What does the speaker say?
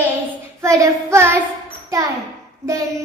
For the first time. Then.